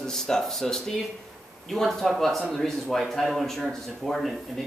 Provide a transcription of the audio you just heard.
Stuff. So Steve, you want to talk about some of the reasons why title insurance is important and maybe